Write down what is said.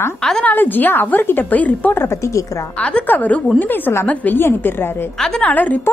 அதனால ஜியா அவர்கிட்ட போய் ரிப்போர்ட்டரை பத்தி கேக்குறா. அதுக்கு அவரு ஒண்ணுமே சொல்லாம வெளியே அனுப்பிடுறாரு. அதனால.